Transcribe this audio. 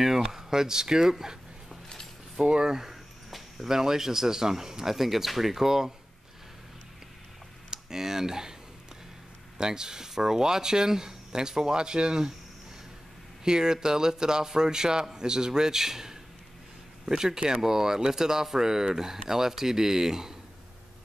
New hood scoop for the ventilation system. I think it's pretty cool. And thanks for watching. Thanks for watching here at the Lifted Off-Road Shop. This is Richard Campbell at Lifted Off-Road, LFTD.